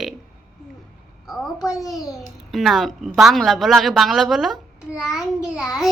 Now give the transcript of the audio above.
ও বলে। না, বাংলা বলো, আগে বাংলা বলো। বাংলা।